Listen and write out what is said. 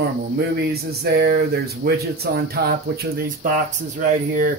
Normal movies is there. There's widgets on top, which are these boxes right here.